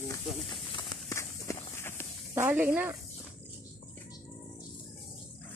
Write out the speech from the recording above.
Tali na.